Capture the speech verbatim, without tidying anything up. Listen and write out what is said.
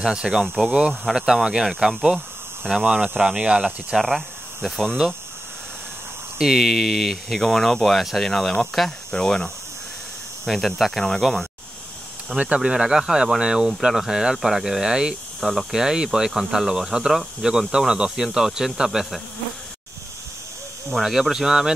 Se han secado un poco. Ahora estamos aquí en el campo. Tenemos a nuestra amiga las chicharras de fondo. Y, y como no, pues se ha llenado de moscas. Pero bueno, voy a intentar que no me coman. En esta primera caja voy a poner un plano general para que veáis todos los que hay y podéis contarlo vosotros. Yo he contado unas doscientas ochenta peces. Bueno, aquí aproximadamente.